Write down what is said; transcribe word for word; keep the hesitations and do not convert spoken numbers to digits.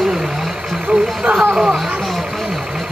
好爆啊！